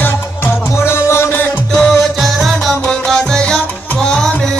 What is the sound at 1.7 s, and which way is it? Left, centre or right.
Music, centre.